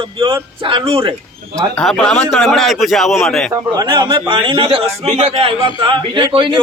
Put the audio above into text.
સભ્યો ચાલુ રહે. હા, પણ આમંત્રણ એમણે આપ્યું છે આવવા માટે. અને અમે પાણીના પ્રશ્નો માટે આવ્યા હતા. બીજા કોઈની.